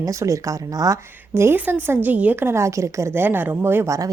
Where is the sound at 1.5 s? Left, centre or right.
Right.